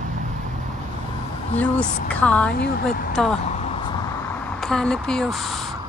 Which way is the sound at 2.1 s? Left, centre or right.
Centre.